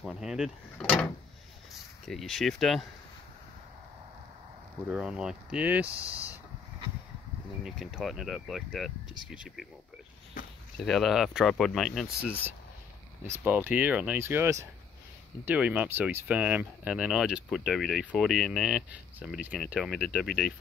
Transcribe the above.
One-handed. Get your shifter, put her on like this, and then you can tighten it up like that. Just gives you a bit more pressure. So the other half tripod maintenance is this bolt here on these guys. You do him up so he's firm, and then I just put WD-40 in there. Somebody's going to tell me that WD-40